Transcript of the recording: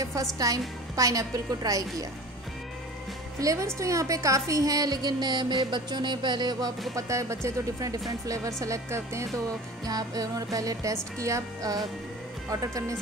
First time pineapple को try किया। Flavours तो यहाँ पे काफ़ी हैं, लेकिन मेरे बच्चों ने पहले, वो आपको पता है बच्चे तो different different flavour select करते हैं, तो यहाँ पे उन्होंने पहले टेस्ट किया ऑर्डर करने से।